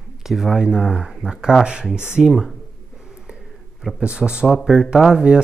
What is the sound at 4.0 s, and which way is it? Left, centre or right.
Speech, centre.